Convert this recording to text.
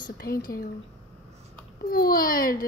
A painting. What?